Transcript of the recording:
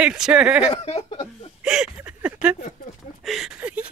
Picture.